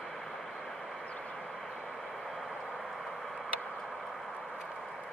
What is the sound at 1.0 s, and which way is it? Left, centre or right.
Vehicle, left.